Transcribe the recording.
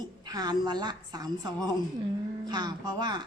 ทานวันละ3 ซอง ค่ะ เพราะว่า